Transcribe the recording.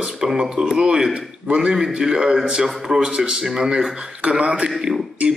Сперматозоїд, вони відділяються в простір сім'яних канатиків і